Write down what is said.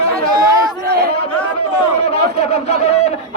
কবজা করেন।